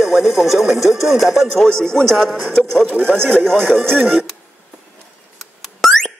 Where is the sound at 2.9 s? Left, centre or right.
Right.